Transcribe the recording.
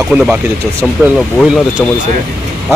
दाखवून बाकीचे संपेल ना, होईल ना त्याच्यामध्ये सर्व.